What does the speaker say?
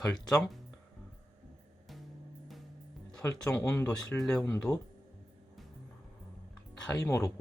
설정 온도, 실내 온도, 타이머로.